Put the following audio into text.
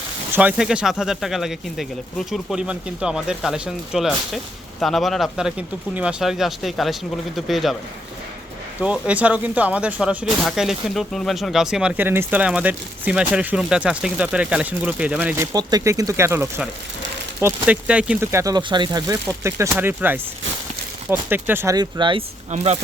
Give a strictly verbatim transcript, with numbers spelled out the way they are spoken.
ছয় থেকে সাত হাজার টাকা লাগে কিনতে গেলে। প্রচুর পরিমাণ কিন্তু আমাদের কালেকশন চলে আসছে তানাবানার। আপনারা কিন্তু পূর্ণিমা শাড়ি আসলে এই কালেকশনগুলো কিন্তু পেয়ে যাবেন। তো এছাড়াও কিন্তু আমাদের সরাসরি ঢাকা এলিফেন্ট রোড, নূর ম্যানশন, গাউসিয়া মার্কেটের নিচতলায় আমাদের সীমা শাড়ির শোরুমটা আছে, আসলে কিন্তু আপনারা এই কালেকশনগুলো পেয়ে যাবেন। এই যে প্রত্যেকটাই কিন্তু ক্যাটালগ শাড়ি, প্রত্যেকটাই কিন্তু ক্যাটালগ শাড়ি থাকবে। প্রত্যেকটা শাড়ির প্রাইস প্রত্যেকটা শাড়ির প্রাইস আমরা।